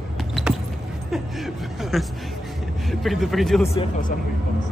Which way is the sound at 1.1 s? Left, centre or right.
Centre.